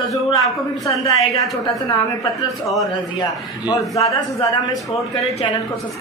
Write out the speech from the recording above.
ज़रूर आपको भी पसंद आएगा। छोटा सा नाम है पतरस और रजिया। और ज़्यादा से ज़्यादा हमें सपोर्ट करें, चैनल को।